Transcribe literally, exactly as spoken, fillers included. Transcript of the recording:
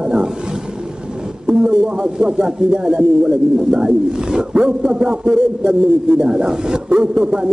إن الله اصطفى كنانة من ولد إسماعيل، واصطفى قريشا من كنانة، واصطفى.